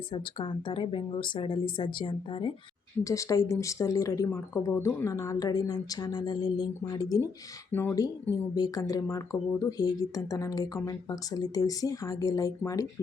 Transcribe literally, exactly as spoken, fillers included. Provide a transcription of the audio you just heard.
ಸಜ್ಜಕ ಅಂತಾರೆ, ಬೆಂಗಳೂರು ಸೈಡಲ್ಲಿ ಸಜ್ಜೆ ಅಂತಾರೆ. ಜಸ್ಟ್ ಐದು ನಿಮಿಷದಲ್ಲಿ ರೆಡಿ ಮಾಡ್ಕೋಬೋದು. ನಾನು ಆಲ್ರೆಡಿ ನನ್ನ ಚಾನಲಲ್ಲಿ ಲಿಂಕ್ ಮಾಡಿದ್ದೀನಿ, ನೋಡಿ. ನೀವು ಬೇಕಂದರೆ ಮಾಡ್ಕೋಬೋದು. ಹೇಗಿತ್ತಂತ ನನಗೆ ಕಾಮೆಂಟ್ ಬಾಕ್ಸಲ್ಲಿ ತಿಳಿಸಿ, ಹಾಗೆ ಲೈಕ್ ಮಾಡಿ.